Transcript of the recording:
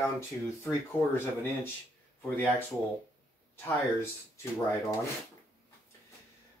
Down to 3/4 of an inch for the actual tires to ride on.